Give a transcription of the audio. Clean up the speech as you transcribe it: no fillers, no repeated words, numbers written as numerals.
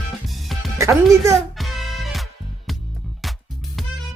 갑니다.